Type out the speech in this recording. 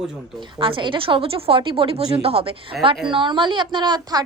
পর্যন্ত। আচ্ছা, এটা সর্বোচ্চ 40 বডি পর্যন্ত হবে, বাট নর্মালি আপনারা।